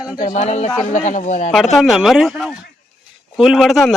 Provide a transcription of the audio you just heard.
ఇక్కడ మనల్లో చెరువుల కన్నా పోరా. పడుతుందా మరి కూలి పడుతుందా?